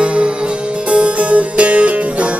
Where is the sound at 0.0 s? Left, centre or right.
Right.